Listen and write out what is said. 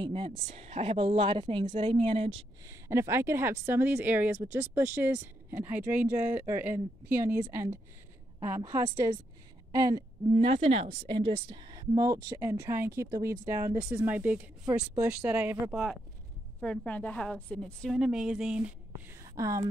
Maintenance. I have a lot of things that I manage, and if I could have some of these areas with just bushes and hydrangea and peonies and hostas and nothing else, and just mulch and try and keep the weeds down. This is my big first bush that I ever bought for in front of the house, and it's doing amazing.